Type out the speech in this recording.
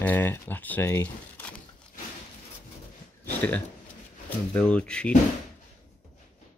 That's a sticker, a build sheet.